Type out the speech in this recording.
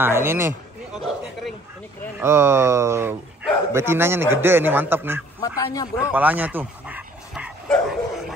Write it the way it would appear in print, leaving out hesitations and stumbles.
Nah, ini nih. Ini ototnya kering. Ini keren. Betinanya nih gede nih, mantap nih. Matanya, bro. Kepalanya tuh.